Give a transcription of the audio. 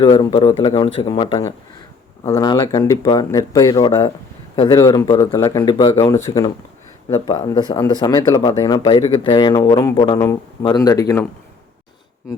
வரும் பருவத்தில் கவனிச்சிக்க மாட்டாங்க. அதனால் கண்டிப்பாக நெற்பயிரோட கதிர் வரும் பருவத்தில் கண்டிப்பாக கவனிச்சுக்கணும். அந்த சமயத்தில் பார்த்தீங்கன்னா பயிருக்கு தேவையான உரம் போடணும், மருந்து அடிக்கணும்.